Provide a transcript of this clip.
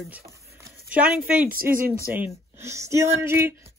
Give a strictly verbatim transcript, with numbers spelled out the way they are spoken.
Shining Fates is insane. Steel Energy,